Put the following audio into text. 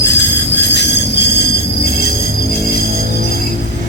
(no speech)